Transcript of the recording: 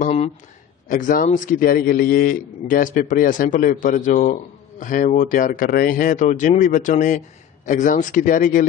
हम एग्ज़ाम्स की तैयारी के लिए गैस पेपर या सैम्पल पेपर जो हैं वो तैयार कर रहे हैं। तो जिन भी बच्चों ने एग्ज़ाम्स की तैयारी के